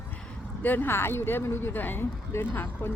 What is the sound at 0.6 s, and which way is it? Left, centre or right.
Speech, left.